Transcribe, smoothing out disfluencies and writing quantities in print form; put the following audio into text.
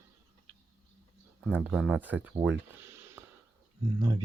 На 12 вольт.